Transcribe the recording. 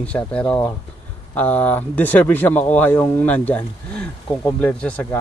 Siya, pero deserving siya makuha yung nandyan kung kompleto siya sa gamit.